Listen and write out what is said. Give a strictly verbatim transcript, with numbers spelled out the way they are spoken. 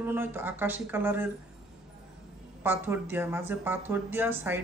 নয় তো আকাশি কালারের পাথর দিয়া, মাঝে পাথর দিয়া সাইড।